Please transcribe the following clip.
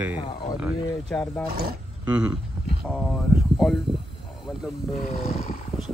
हाँ, और ये चार दांत है। और ऑल मतलब।